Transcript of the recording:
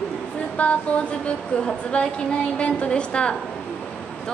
スーパーポーズブック発売記念イベントでした。